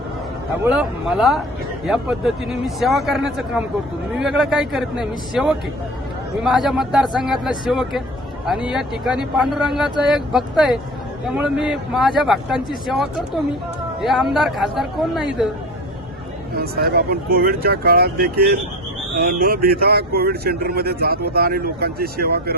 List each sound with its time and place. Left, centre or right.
0.7 s speech: centre
16.6 s speech: right